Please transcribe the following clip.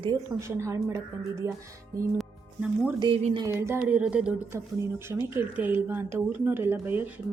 ದೇವ್ರ ಫಂಕ್ಷನ್ ಹಾಳು ಮಾಡೋಕ್ಕೆ ಬಂದಿದ್ಯಾ ನೀನು? ನಮ್ಮೂರು ದೇವಿನ ಎಳ್ದಾಡಿರೋದೇ ದೊಡ್ಡ ತಪ್ಪು, ನೀನು ಕ್ಷಮೆ ಕೇಳ್ತೀಯಾ ಇಲ್ವಾ ಅಂತ ಊರಿನವರೆಲ್ಲ ಬೈಯೋಕ್ಕೆ ಶುರು.